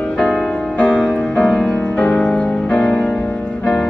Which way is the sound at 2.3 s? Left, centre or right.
Left.